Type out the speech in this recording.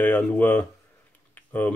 Ja nur.